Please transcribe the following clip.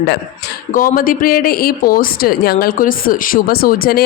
ഗോമതിപ്രിയയുടെ ഈ പോസ്റ്റ് ഞങ്ങൾക്കൊരു ശുഭസൂചന.